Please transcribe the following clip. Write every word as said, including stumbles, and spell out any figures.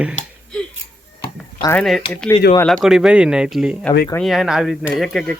આ એને એટલી જો આ લકડી પહેરી ને એટલી હવે કઈ એને આવી રીતના એક એક એક.